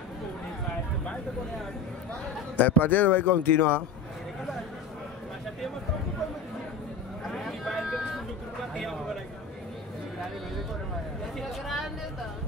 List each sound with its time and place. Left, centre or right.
2.5 s speech: left
7.2 s a sound: centre
11.3 s speech: centre